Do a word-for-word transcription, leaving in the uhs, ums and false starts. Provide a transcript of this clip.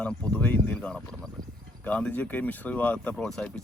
പൊതുവെ ഇന്ത്യയിൽ കാണപ്പെടുന്നുണ്ട്. ഗാന്ധിജിയൊക്കെ മിശ്ര വിവാഹത്തെ പ്രോത്സാഹിപ്പിച്ച.